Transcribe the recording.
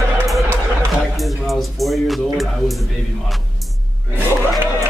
Fact is, when I was 4 years old, I was a baby model.